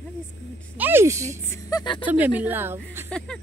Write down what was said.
That is good. Eish. Tell me I'm in love.